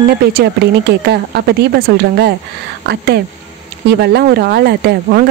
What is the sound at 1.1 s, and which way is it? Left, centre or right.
Speech, right.